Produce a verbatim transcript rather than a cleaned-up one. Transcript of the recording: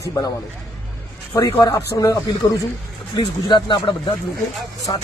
બનાવવાનો. ફરી એકવાર આપ સૌને અપીલ કરું છું, પ્લીઝ ગુજરાતના આપણા બધા જ લોકો સાથે.